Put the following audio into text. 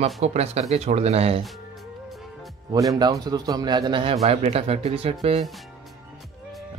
Up को press करके छोड़ देना है। वॉल्यूम डाउन से दोस्तों हमने आ जाना है wipe data factory reset पे।